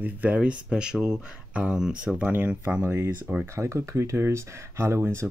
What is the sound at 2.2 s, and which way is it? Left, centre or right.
Speech, right.